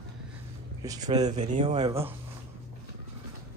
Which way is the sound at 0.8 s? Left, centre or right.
Centre.